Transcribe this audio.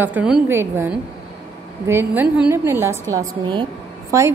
Afternoon grade 1। Grade 1 हमने अपने last class में 5।